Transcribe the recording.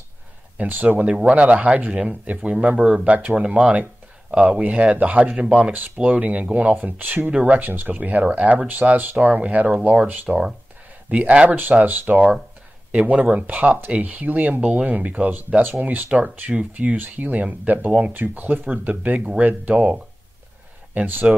And so when they run out of hydrogen, if we remember back to our mnemonic, we had the hydrogen bomb exploding and going off in two directions because we had our average size star and we had our large star. The average size star, it went over and popped a helium balloon because that's when we start to fuse helium that belonged to Clifford the Big Red Dog. And so